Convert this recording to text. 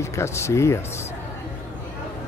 Caxias.